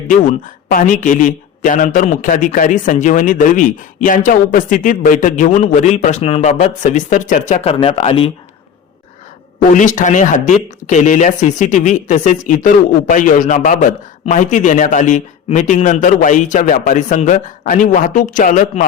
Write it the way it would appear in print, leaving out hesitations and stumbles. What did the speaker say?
देऊन पाहणी केली. त्यानंतर मुख्याधिकारी संजीवनी दळवी यांच्या उपस्थितीत बैठक घेऊन वरील प्रश्नांबाबत सविस्तर चर्चा करण्यात आली. पोलीस ठाणे हद्दीत केलेल्या सीसीटीव्ही तसेच इतर उपाययोजनाबाबत माहिती देण्यात आली. मीटिंगनंतर वाईच्या व्यापारी संघ आणि वाहतूक चालक.